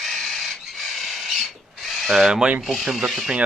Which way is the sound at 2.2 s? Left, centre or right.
Right.